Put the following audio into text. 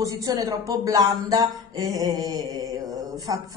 Posizione troppo blanda fa.